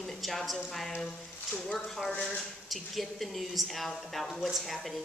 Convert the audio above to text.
At JobsOhio to work harder to get the news out about what's happening.